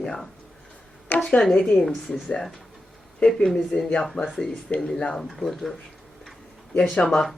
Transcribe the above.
Ya. Başka ne diyeyim size? Hepimizin yapması istenilen budur. Yaşamak.